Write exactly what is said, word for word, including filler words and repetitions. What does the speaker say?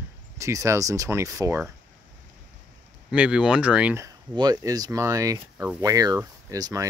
two thousand twenty-four. You may be wondering, what is my, or where is my